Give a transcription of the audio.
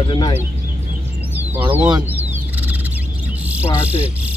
9, 41, 40.